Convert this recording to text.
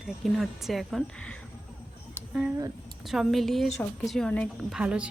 Packing হচ্ছে এখন। সব মিলিয়ে সব কিছুই অনেক ভালো ছিল।